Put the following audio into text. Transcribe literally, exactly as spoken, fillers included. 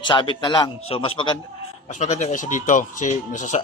Sabit na lang. So mas maganda mas maganda kaysa dito kasi nasasa,